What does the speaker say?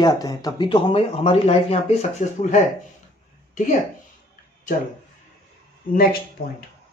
आते हैं, तब भी तो हमें हमारी लाइफ यहाँ पे सक्सेसफुल है। ठीक है, चलो नेक्स्ट पॉइंट।